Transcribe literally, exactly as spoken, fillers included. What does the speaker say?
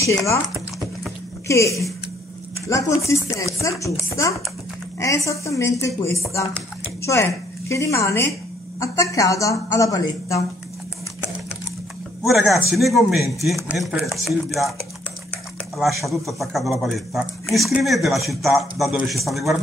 Diceva che la consistenza giusta è esattamente questa, cioè che rimane attaccata alla paletta. Voi ragazzi nei commenti, mentre Silvia lascia tutto attaccato alla paletta, mi scrivete la città da dove ci state guardando.